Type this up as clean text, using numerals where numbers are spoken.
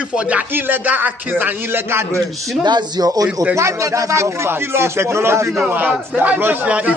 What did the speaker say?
For their illegal actions and illegal deals. That's your own opinion. Why they never gree kill us? Technology know-how. Russia.